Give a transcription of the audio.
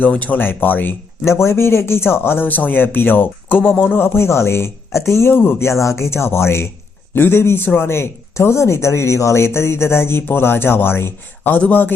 ကုံချုပ်လိုက်ပါတယ်။နှစ်ပွဲပေးတဲ့ကိစ္စအလုံးဆောင်ရွက်ပြီးတော့ကိုမောင်မောင်တို့အဖွဲ့ကလည်းအတင်းရုပ်ကိုပြန်လာခဲ့ကြပါတယ်။လူသေးပြီဆိုတာနဲ့ထုံးစံတွေတရီတွေကလည်းတတိတတန်းကြီးပေါ်လာကြပါတယ်။အာသူဘ